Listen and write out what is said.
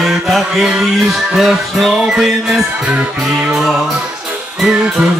Таке ліжко, щоби не скрипіло, купив.